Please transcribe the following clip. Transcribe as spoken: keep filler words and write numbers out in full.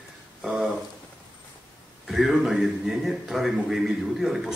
A, prirodno jedinjenje, pravimo ga i mi ljudi, ali